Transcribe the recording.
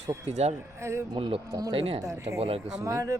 শক্তি যার মূল্য তার, তাই না? এটা বলার কিছু নেই। আমার।